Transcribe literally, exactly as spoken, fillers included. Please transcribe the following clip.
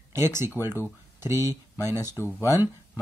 X equal to three minus two one.